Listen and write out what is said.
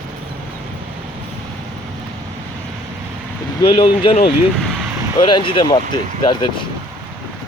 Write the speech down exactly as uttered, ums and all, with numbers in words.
Böyle olunca ne oluyor? Öğrenci de maddi derde düşüyor.